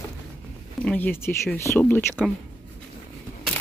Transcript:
Есть еще и с облачком.